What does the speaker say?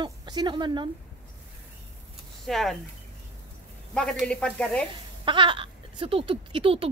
Sino man nun? Saan? Bakit lilipad ka rin? Baka itutug.